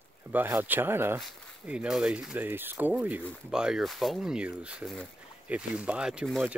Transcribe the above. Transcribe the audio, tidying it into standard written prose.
About how China, you know, they score you by your phone use, and if you buy too much